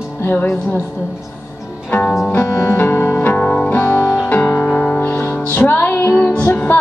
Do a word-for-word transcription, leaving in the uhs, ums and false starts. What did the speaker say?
I always miss this. Trying to find.